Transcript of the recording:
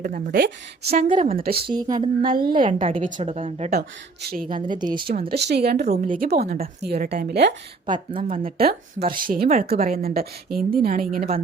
നമ്മുടെ ശങ്കരൻ വന്നിട്ട് ശ്രീകാന്ത് നല്ല രണ്ടടി വെച്ച് കൊടുക്കുന്നുണ്ട് കേട്ടോ. ശ്രീകാന്തിന്റെ ദേഷ്യം വന്നിട്ട് ശ്രീകാന്ത് റൂമിലേക്ക് പോകുന്നുണ്ട്. ഈ ഒരു ടൈമിൽ പത്മം വന്നിട്ട് വർഷയും വഴക്ക് പറയുന്നുണ്ട്, എന്തിനാണ് ഇങ്ങനെ